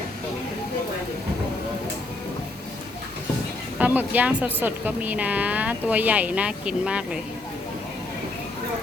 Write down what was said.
ปลาหมึกย่างสดๆก็มีนะ ตัวใหญ่น่ากินมากเลย